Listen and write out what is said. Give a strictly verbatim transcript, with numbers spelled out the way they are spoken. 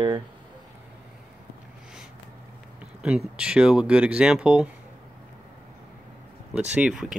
And show a good example. Let's see if we can.